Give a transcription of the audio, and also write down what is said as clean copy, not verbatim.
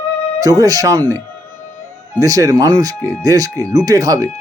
চোখের সামনে দেশের মানুষকে, দেশকে লুটে খাবে।